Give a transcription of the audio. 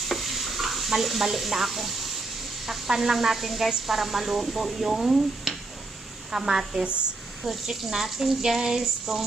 Mali-mali na ako. Takpan lang natin, guys, para maluto yung kamatis. So check natin, guys, kung